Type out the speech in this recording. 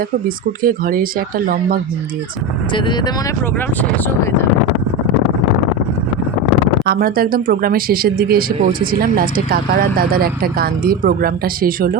দেখো বিস্কুট খেয়ে ঘরে এসে একটা লম্বা ঘুম দিয়েছে। যেতে যেতে মনে হয় প্রোগ্রাম শেষও হয়ে যাবে। আমরা তো একদম প্রোগ্রামের শেষের দিকে এসে পৌঁছেছিলাম। লাস্টে কাকার আর দাদার একটা গান দিয়ে প্রোগ্রামটা শেষ হলো।